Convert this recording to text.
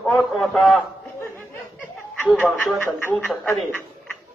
Awt awt a, chuvang chuan kan pung chak a ni.